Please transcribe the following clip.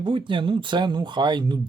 Майбутнє, ну це, ну хай, ну.